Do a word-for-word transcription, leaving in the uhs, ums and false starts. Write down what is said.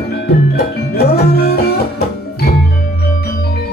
No, no, no, no.